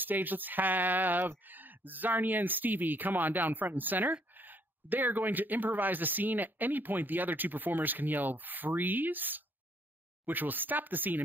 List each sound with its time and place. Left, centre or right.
0.0 s speech: right